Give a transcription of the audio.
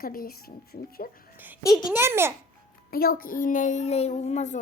Takabilirsin çünkü. İğne mi? Yok, iğneyle olmaz o.